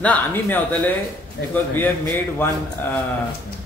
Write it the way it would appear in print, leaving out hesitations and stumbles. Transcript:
ना, आमी मेवतले because we have made one.